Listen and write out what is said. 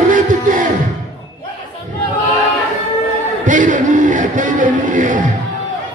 ¡Qué ironía, qué ironía!